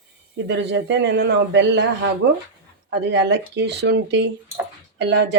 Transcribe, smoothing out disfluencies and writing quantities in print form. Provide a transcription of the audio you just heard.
ಇದ್ರ ಜೊತೆನೇ ನಾವು ಬೆಲ್ಲ ಹಾಗೂ ಅದು ಏಲಕ್ಕಿ, ಶುಂಠಿ ಎಲ್ಲ.